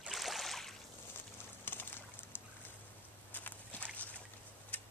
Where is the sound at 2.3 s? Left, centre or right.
Left.